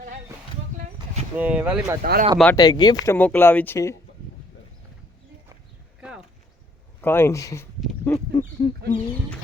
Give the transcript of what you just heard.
ને વાલીમાં તારા માટે ગિફ્ટ મોકલાવી છે. કઈ નહીં.